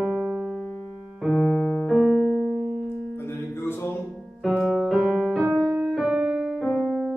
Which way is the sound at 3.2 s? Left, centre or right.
Left.